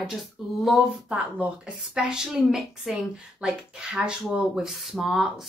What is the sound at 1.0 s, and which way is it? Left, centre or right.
A child's voice, centre.